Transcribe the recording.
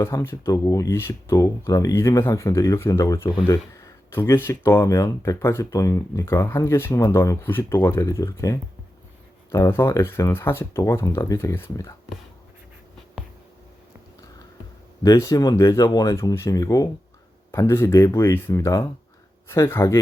30도고 20도, 그 다음에 이름의 삼각형들 이렇게 된다고 그랬죠. 근데 두 개씩 더하면 180도니까 한 개씩만 더하면 90도가 돼야 되죠. 이렇게. 따라서 x는 40도가 정답이 되겠습니다. 내심은 내접원의 중심이고 반드시 내부에 있습니다. 세 각의.